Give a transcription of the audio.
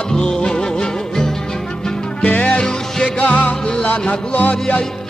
Quero chegar lá na glória e